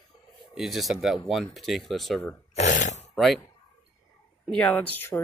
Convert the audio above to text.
You just have that one particular server, right? Yeah, that's true.